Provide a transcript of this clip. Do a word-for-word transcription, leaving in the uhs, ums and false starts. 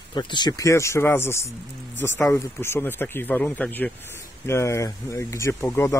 Praktycznie pierwszy raz zostały wypuszczone w takich warunkach, gdzie, gdzie pogoda.